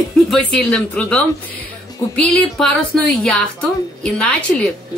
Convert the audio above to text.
Непосильным трудом купили парусную яхту и начали